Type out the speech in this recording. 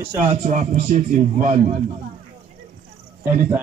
To appreciate in value anytime.